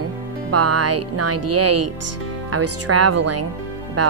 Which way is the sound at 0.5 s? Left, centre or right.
Right.